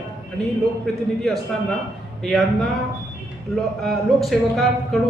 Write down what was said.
आणि लोकप्रतिनिधी असताना यांना लोकसेवकांकडून.